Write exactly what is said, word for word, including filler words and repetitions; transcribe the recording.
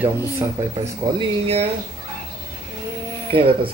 De almoçar pra ir pra escolinha. Quem vai pra